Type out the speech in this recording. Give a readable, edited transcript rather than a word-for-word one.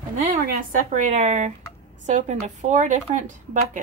And then we're going to separate our soap into 4 different buckets.